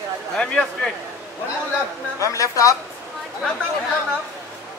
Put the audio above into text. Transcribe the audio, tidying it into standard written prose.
Ma'am, here straight. One more left, ma'am. Ma'am, left up. Ma'am, ma'am, ma'am.